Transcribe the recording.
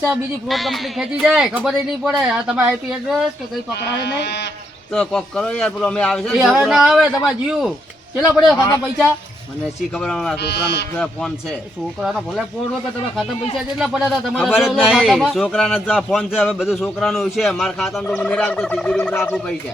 બીજી fraud company ખેંચી જાય, ખબર નહીં પડે. આ તમે આઈપી એડ્રેસ કે કઈ પકડાય નહીં. તો કોક કરો યાર, પેલો અમે આવે છે ને છોકરો. એ હવે ના આવે, તમારે જીવ કેટલા પડ્યા ખાતા પૈસા? મને શી ખબર, અમારા છોકરાનો ફોન છે. છોકરાનો ભલે ફોન હોય તો તમે ખાતા પૈસા કેટલા પડ્યા હતા તમારા ખબર જ નહીં. ખાતામાં? છોકરાના જ આ ફોન છે, હવે બધું છોકરાનું છે. મારા ખાતામાં તો હું નહીં રાખતો, તિજોરીમાં રાખું પૈસા.